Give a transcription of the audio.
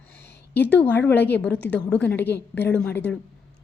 ಎದ್ದು ವಾರ್ಡ್ ಒಳಗೆ ಬರುತ್ತಿದ್ದ ಹುಡುಗನಡೆಗೆ ಬೆರಳು ಮಾಡಿದಳು.